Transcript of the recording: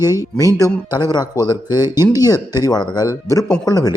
மீண்டும் தலைவராக்குவதற்கு இந்திய தெரிவாளர்கள் விருப்பம் கொள்ளவில்லை.